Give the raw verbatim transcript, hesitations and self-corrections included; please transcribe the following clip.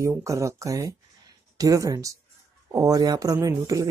कर रखा है, ठीक है फ्रेंड्स। और यहाँ पर हमने न्यूट्रल।